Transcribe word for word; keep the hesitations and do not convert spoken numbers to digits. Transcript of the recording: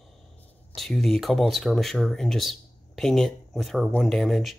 to the Kobold Skirmisher and just ping it with her one damage.